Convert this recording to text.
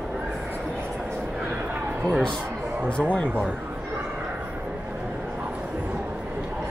Of course, there's a wine bar.